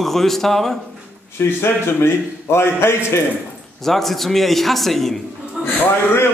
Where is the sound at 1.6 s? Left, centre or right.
Left.